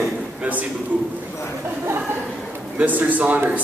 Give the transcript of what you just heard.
Merci beaucoup. Mr. Saunders.